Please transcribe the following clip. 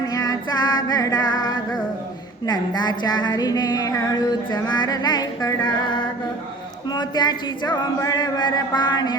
पाण्याचा घडा ग, नंदाच्या हरीने हळूच मारलाय खडा ग. मोत्याची चोंबळवर पाण्या.